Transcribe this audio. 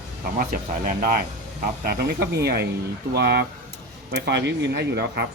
สามารถเสียบสายแลนได้ครับ แต่ตรงนี้ก็มีไอตัว Wi-Fi built-in ให้อยู่แล้วครับ